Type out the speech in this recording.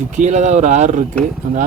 கீழே தான் ஒரு ஆறு இருக்குது. அந்த